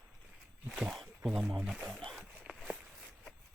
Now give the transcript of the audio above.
І то поламав, напевно.